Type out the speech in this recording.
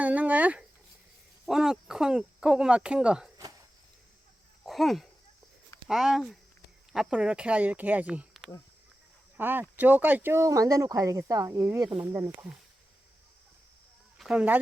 넣는 거야? 오늘 콩, 고구마 캔 거. 콩. 아, 앞으로 이렇게 해가지고 이렇게 해야지. 아, 저까지 쭉 만들어 놓고 해야 되겠어. 이 위에도 만들어 놓고. 그럼 나중에.